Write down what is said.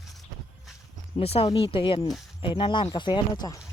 มื้อเช้านี้เตยไอ้นั่นร้านกาแฟแล้วจ้ะ